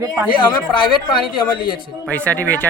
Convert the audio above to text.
એ અમે પ્રાઇવેટ પાણીથી અમે લઈએ છીએ. પૈસાથી વેચાણ.